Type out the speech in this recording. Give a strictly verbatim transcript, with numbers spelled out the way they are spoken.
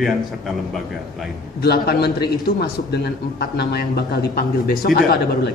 Serta lembaga lainnya. Delapan menteri itu masuk dengan empat nama yang bakal dipanggil besok. Tidak. Atau ada baru lagi?